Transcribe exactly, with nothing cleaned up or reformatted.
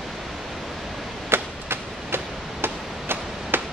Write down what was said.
(no speech)